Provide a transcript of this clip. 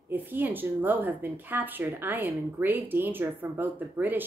If he and Jinlo have been captured, I am in grave danger from both the British